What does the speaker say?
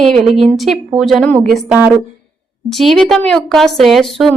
వెలిగించి పూజను ముగిస్తారు. జీవితం యొక్క శ్రేయస్సు.